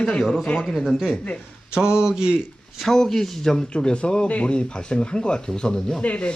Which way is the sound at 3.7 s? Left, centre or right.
Left.